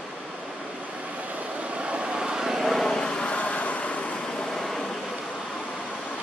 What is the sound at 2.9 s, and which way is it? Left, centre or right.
Vehicle, centre.